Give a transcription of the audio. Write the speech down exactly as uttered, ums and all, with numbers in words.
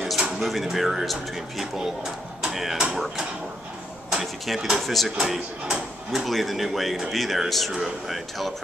Is removing the barriers between people and work. And if you can't be there physically, we believe the new way you're going to be there is through a, a telepresence.